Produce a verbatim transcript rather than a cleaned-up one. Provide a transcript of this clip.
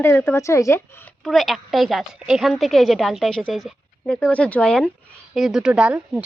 দেখতে পাচ্ছ এই যে পুরো একটাই গাছ, এখান থেকে এই যে ডালটা এসেছে, এই যে দেখতে পাচ্ছ জয়েন, এই যে দুটো ডাল।